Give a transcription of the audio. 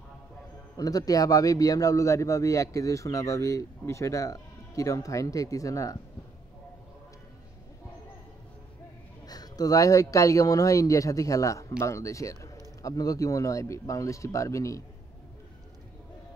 উনি তো টেহা পাবে, BMW গাড়ি পাবি, 1 কেজি সোনা পাবি। বিষয়টা কিরম ফাইন ঠেকতেছে না। তো যাই হোক, কালকে মনে হয় ইন্ডিয়ার সাথে খেলা বাংলাদেশের। আপনাকে কি মনে হয়, বাংলাদেশ কি পারবে নি?